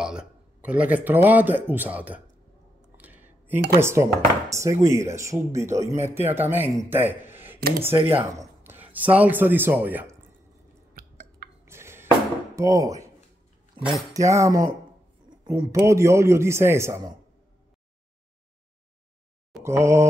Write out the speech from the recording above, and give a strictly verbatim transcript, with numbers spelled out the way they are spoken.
Quella che trovate, usate. In questo modo. A seguire subito, immediatamente, inseriamo salsa di soia. Poi mettiamo un po' di olio di sesamo.